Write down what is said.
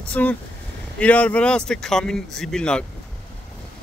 Իրար վրա, ստե քամին զիբիլն ա։